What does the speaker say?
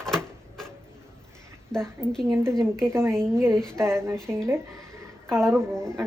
ഇതാ എനിക്കിങ്ങനത്തെ ജിമിക്കൊക്കെ ഭയങ്കര ഇഷ്ടമായിരുന്നു. പക്ഷേങ്കിൽ കളറ് പോകും.